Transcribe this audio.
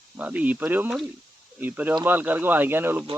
മതി, ഈ പരുവം മതി. ഈ പരുവാകുമ്പോൾ ആൾക്കാർക്ക് വാങ്ങിക്കാൻ എളുപ്പം.